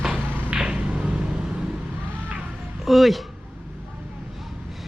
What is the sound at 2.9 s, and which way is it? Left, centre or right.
Speech, centre.